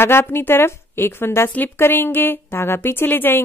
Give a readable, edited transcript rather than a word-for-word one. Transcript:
धागा अपनी तरफ, एक फंदा स्लिप करेंगे, धागा पीछे ले जाएंगे।